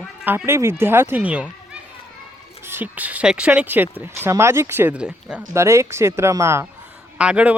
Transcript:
આપણી વિદ્યાર્થિનીઓ શૈક્ષણિક ક્ષેત્રે, સામાજિક ક્ષેત્રે, દરેક ક્ષેત્રમાં આગળ.